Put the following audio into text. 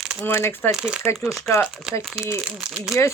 У мене, кстати, Катюшка, такі є.